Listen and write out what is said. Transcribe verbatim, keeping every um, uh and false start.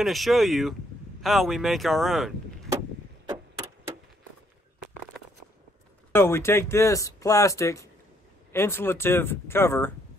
Going to show you how we make our own. So we take this plastic insulative cover.